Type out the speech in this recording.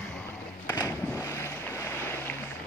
(no speech)